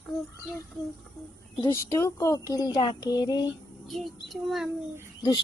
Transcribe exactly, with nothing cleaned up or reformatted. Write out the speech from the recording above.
দুষ্টু কোকিল ডাকে রে। মামি। দুষ্টু।